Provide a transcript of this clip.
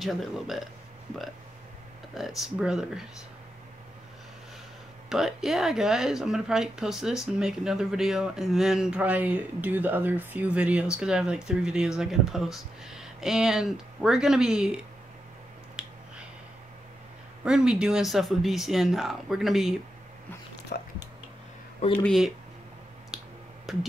Each other a little bit, but that's brothers. But yeah, guys, I'm gonna probably post this and make another video, and then probably do the other few videos, because I have like 3 videos I gotta post. And we're gonna be doing stuff with BCN now. We're gonna be